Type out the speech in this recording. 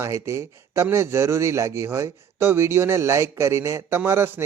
માહિતી તમને જરૂરી લાગી હોય તો વિડીયોને લાઇક કરીને તમારા સ્નેહ.